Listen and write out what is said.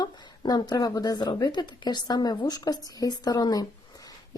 Нам треба буде зробити таке ж саме вушко з цієї сторони.